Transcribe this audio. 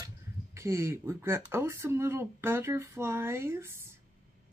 Okay, we've got, oh, some little butterflies.